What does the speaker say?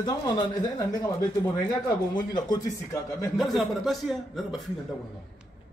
Ezali na ndenge mabe te, bon, nalingi kaka bomoni nakoti sika quand même. Nga nazala bana basi, naza bafille na ndako na nga.